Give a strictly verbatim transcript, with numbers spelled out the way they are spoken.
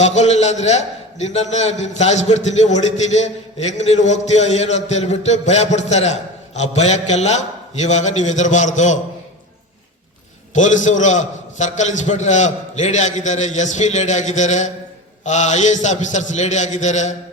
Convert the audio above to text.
ತಗೊಳ್ಳಿಲ್ಲ ಅಂದ್ರೆ ನಿನ್ನನ್ನ ನಿನ್ನ ಸಾಯಿಸ್ಬಿಡ್ತೀನಿ, ಹೊಡಿತೀನಿ, ಹೆಂಗ್ ನೀನು ಹೋಗ್ತೀಯೋ ಏನು ಅಂತ ಹೇಳ್ಬಿಟ್ಟು ಭಯ ಪಡಿಸ್ತಾರೆ. ಆ ಭಯಕ್ಕೆಲ್ಲ ಇವಾಗ ನೀವು ಹೆದರಬಾರ್ದು. ಪೊಲೀಸವರು circle inspector lady ಆಗಿದ್ದಾರೆ, S P lady ಆಗಿದ್ದಾರೆ, I A S officers lady ಆಗಿದ್ದಾರೆ.